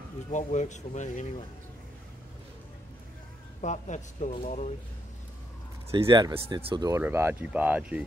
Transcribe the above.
Is what works for me anyway. But that's still a lottery. So he's out of a Snitzel daughter of Argy Bargy.